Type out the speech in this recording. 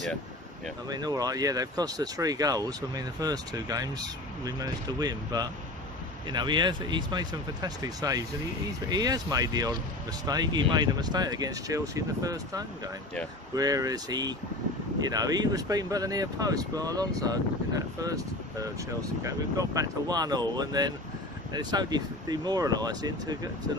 Yeah. I mean, all right, yeah, they've cost us 3 goals. I mean, the first 2 games we managed to win, but you know, he's made some fantastic saves, and he has made the odd mistake. He made a mistake against Chelsea in the first home game. Yeah. Whereas he was beaten by the near post by Alonso in that first Chelsea game. We've got back to 1-1, and then it's so demoralising to